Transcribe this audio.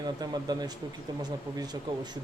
Na temat danej sztuki to można powiedzieć około.